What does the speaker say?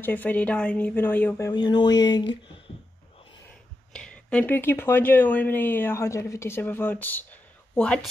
59, even though you're very annoying. And Pinky Plunger eliminated 157 votes. What?